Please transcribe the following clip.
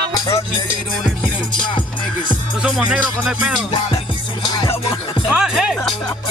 No somos negros con el pedo. ¡Ah, hey!